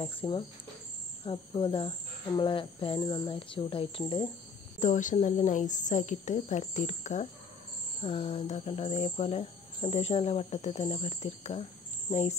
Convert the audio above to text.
Maximum. അപ്പോൾ അതാ നമ്മളെ പാൻ നന്നായിട്ട് ചൂടായിട്ടുണ്ട്. ദോശ നല്ല നൈസാക്കിയിട്ട് പരത്തിയെടുക്കുക. ഇതാക്കണ്ട, അതേപോലെ അത്യാവശ്യം നല്ല വട്ടത്തിൽ തന്നെ പരത്തിയെടുക്കുക. നൈസ്.